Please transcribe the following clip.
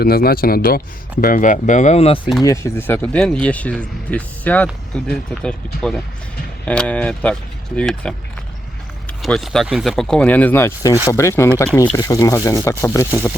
Предназначено до BMW. BMW у нас є 61, є 60, туди це теж підходить. Так, дивіться. Ось так він запакований. Я не знаю, чи це він фабрично, але так мені прийшов з магазину. Так фабрично запакований.